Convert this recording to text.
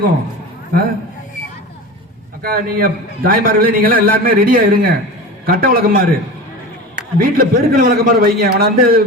இருக்கும். அக்கா நீங்க தாய்மார்களே, நீங்க எல்லாருமே ரெடியா இருங்க. கட்ட விளக்கமாறு வீட்டுல பெருக்கிற விளக்கமாறு வைங்க. அவனை வந்து.